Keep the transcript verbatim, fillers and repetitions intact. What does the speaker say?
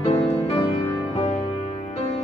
(no speech)